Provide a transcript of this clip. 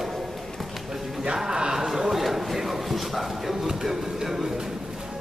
Ja, so, ja, genau, Zustand. Sehr gut, sehr gut, sehr gut.